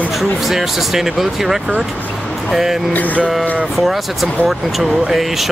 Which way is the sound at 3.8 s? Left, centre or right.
Centre.